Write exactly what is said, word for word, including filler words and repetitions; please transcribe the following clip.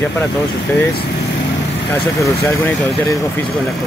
Para todos ustedes, caso que suceda alguna situación de riesgo físico en la